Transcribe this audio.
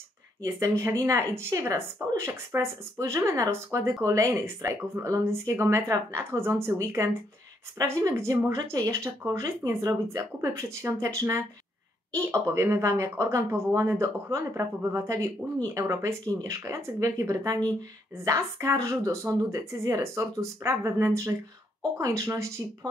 Jestem Michalina i dzisiaj wraz z Polish Express spojrzymy na rozkłady kolejnych strajków londyńskiego metra w nadchodzący weekend. Sprawdzimy, gdzie możecie jeszcze korzystnie zrobić zakupy przedświąteczne i opowiemy Wam, jak organ powołany do ochrony praw obywateli Unii Europejskiej mieszkających w Wielkiej Brytanii zaskarżył do sądu decyzję resortu spraw wewnętrznych o konieczności